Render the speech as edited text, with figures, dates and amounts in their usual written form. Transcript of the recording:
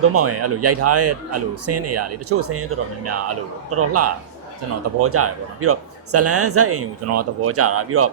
သုံးပေါင်ရဲ့အဲ့လိုရိုက်ထားတဲ့အဲ့လိုစင်းနေရလေတချို့စင်းတော်တော်များများအဲ့လိုတော်တော်လှကျွန်တော်သဘောကျတယ်ပေါ့နော်။ပြီးတော့ဇလန်းဇက်အိမ်ကိုကျွန်တော်သဘောကျတာပြီးတော့။